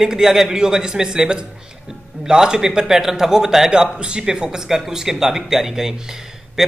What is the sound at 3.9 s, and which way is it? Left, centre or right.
Speech, right.